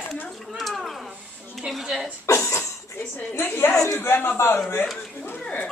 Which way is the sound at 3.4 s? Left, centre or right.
Left.